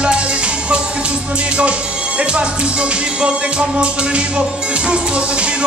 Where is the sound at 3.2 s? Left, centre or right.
Right.